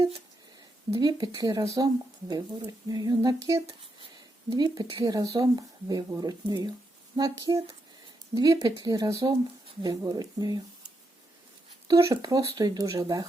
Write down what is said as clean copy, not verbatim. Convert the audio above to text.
Дві петлі разом виворотньою, накид, дві петлі разом виворотньою, накид, дві петлі разом виворотньою. Дуже просто і дуже легко.